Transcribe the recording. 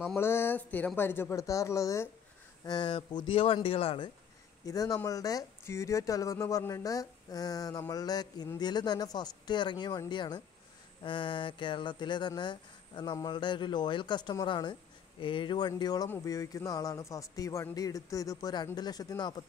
നമ്മൾ സ്ഥിരം പരിചയപ്പെടുത്താറുള്ളത് പുതിയ വണ്ടികളാണ്. ഇത് നമ്മളുടെ ഫ്യൂരിയോ 12 എന്ന് പറഞ്ഞിട്ട് നമ്മളുടെ ഇന്ത്യയിൽ തന്നെ ഫസ്റ്റ് ഇറങ്ങിയ വണ്ടിയാണ്. കേരളത്തിലെ തന്നെ നമ്മളുടെ ഒരു ലോയൽ കസ്റ്റമറാണ്. 7 വണ്ടിയോളം ഉപയോഗിക്കുന്ന ആളാണ്. ഫസ്റ്റ് ഈ വണ്ടി എടുത്ത് ഇതിപ്പോൾ 2,40.